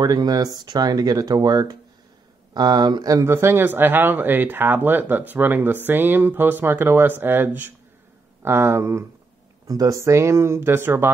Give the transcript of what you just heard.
Recording this, trying to get it to work. And the thing is, I have a tablet that's running the same postmarketOS Edge, the same distro.